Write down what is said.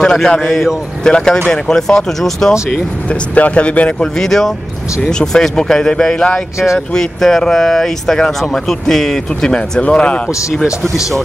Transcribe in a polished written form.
Te la cavi bene con le foto, giusto? Sì. Te la cavi bene col video? Sì. Su Facebook hai dei bei like, sì. Twitter, Instagram, insomma tutti i mezzi. Allora, il possibile su tutti i social.